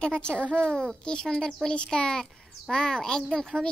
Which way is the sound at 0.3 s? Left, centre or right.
Right.